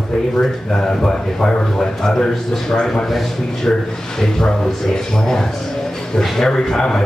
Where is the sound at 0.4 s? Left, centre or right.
Centre.